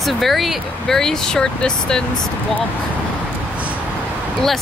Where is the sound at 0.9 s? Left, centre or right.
Centre.